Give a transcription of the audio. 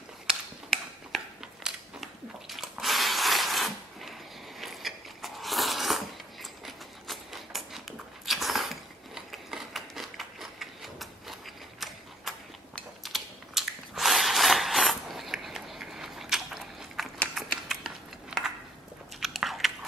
(no speech)